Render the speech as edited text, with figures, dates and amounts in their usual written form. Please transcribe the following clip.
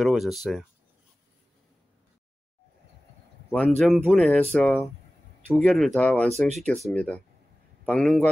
부드러워졌어요. 완전 분해해서 두 개를 다 완성시켰습니다. 박는.